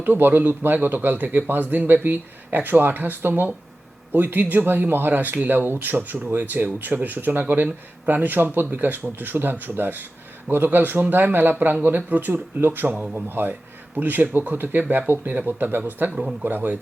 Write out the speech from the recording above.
বড় লুতমায় গতকাল থেকে 5 দিনব্যাপী 128তম ঐতিহ্যবাহী মহারাসলীলা ও উৎসব শুরু হয়েছে। উৎসবের সূচনা করেন প্রাণী সম্পদ বিকাশ মন্ত্রী সুধাংশু দাস। গতকাল সন্ধ্যায় মেলা প্রাঙ্গণে প্রচুর লোক সমাগম হয়। পুলিশের পক্ষ থেকে ব্যাপক নিরাপত্তা ব্যবস্থা গ্রহণ করা হয়েছে।